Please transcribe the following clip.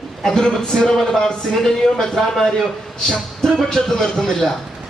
അതിരൂപ zero Malabar സിനഡിനെയോ മെത്രാന്മാരെയോ ശത്രുപക്ഷത്ത് നിർത്തുന്നില്ല.